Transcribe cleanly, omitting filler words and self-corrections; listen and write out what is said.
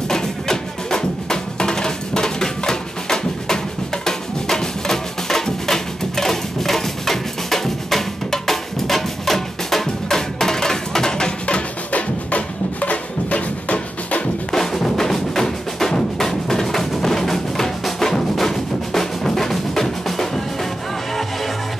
(no speech)